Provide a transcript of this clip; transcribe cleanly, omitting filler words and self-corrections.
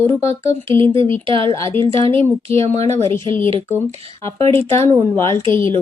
ஒரு பக்கம் கிழிந்து விட்டால் அதில்தானே முக்கியமான வரிகள் இருக்கும். அப்படித்தான் உன் வாழ்க்கையிலும்.